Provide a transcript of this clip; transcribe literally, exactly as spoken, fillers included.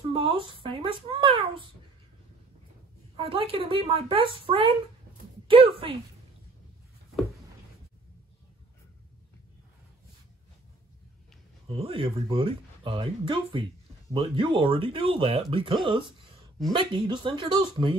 Most famous mouse. I'd like you to meet my best friend, Goofy. Hi, everybody. I'm Goofy. But you already knew that because Mickey just introduced me.